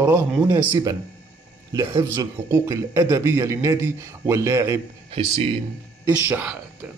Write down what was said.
يراه مناسبا لحفظ الحقوق الأدبية للنادي واللاعب حسين الشحات.